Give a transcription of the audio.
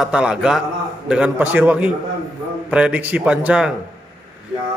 Talaga dengan Pasirwangi. Prediksi panjang.